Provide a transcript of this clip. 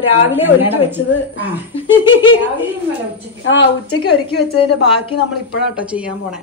രാവിലെ ഒരുക്കി വെച്ചത്, ഉച്ചയ്ക്ക് ഒരുക്കി വെച്ചതിന്റെ ബാക്കി നമ്മൾ ഇപ്പോഴാട്ടോ ചെയ്യാൻ പോണേ.